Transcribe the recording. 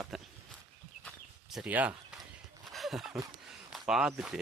பார்த்தேன். சரியா? பார்த்துட்டு.